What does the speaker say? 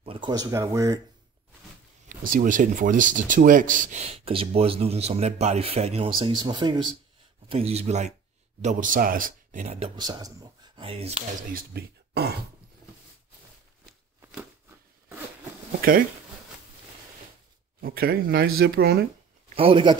But of course, we got to wear it. Let's see what it's hitting for. This is the 2X, because your boy's losing some of that body fat. You know what I'm saying? You see my fingers? My fingers used to be like double the size. They're not double the size no more. I ain't as fat as I used to be. Okay. Okay, nice zipper on it. Oh, they got